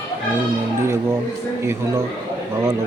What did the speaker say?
মূল মন্দির এবং এ হলো বাবা।